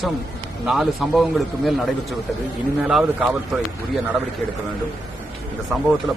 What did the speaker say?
4 சம்பவங்களுக்கு மேல் நடைபெற்றுவிட்டது. இனிமேலாவது காவல்துறை உரிய நடவடிக்கை எடுக்க வேண்டும். இந்த சம்பவத்தில்.